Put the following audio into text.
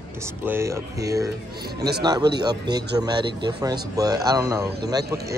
Display up here, and it's not really a big dramatic difference, but I don't know. The MacBook Air.